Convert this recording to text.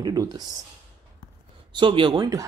To do this. So we are going to